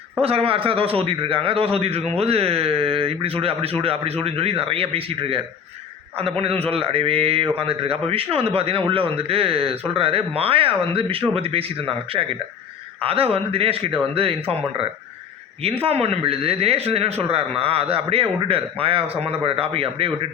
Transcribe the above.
தோசை அர்ச்சனா தோசை ஊற்றிட்டு இருக்காங்க. தோசை ஊற்றிட்டு இருக்கும்போது இப்படி சுடு, அப்படி சுடு, அப்படி சுடுன்னு சொல்லி நிறைய பேசிகிட்டு இருக்காரு. அந்த பொண்ணு எதுவும் சொல்லல, அப்படியே உட்காந்துட்டு இருக்கு. அப்போ விஷ்ணு வந்து பார்த்தீங்கன்னா உள்ளே வந்துட்டு சொல்கிறாரு, மாயா வந்து விஷ்ணுவை பற்றி பேசிகிட்டு இருந்தாங்க அக்ஷயா கிட்ட. அதை வந்து தினேஷ் கிட்ட வந்து இன்ஃபார்ம் பண்ணுறாரு. இன்ஃபார்ம் பண்ணும் பொழுது தினேஷ் வந்து என்ன சொல்கிறாருன்னா, அதை அப்படியே விட்டுட்டார். மாயா சம்மந்தப்பட்ட டாபிக் அப்படியே விட்டுட்டு.